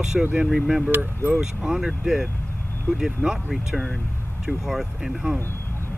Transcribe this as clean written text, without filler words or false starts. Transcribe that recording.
Also then remember those honored dead who did not return to hearth and home.